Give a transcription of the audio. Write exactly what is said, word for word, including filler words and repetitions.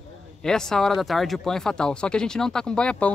Essa hora da tarde o pão é fatal. Só que a gente não tá com boia-pão.